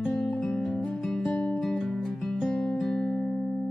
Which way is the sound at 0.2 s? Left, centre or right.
Centre.